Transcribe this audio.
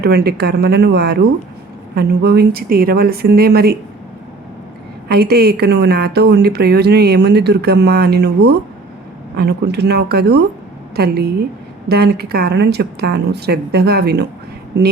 అటువంటి కర్మలను వారు అనుభవించి తీరవలసిందే మరి. అయితే ఇక నువ్వు నాతో ఉండి ప్రయోజనం ఏముంది దుర్గమ్మ అని నువ్వు అనుకుంటున్నావు కదూ తల్లి. దానికి కారణం చెప్తాను, శ్రద్ధగా విను.